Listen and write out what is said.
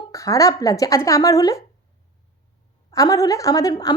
খারাপ লাগছে। আজকে আমার হলে আমাদের।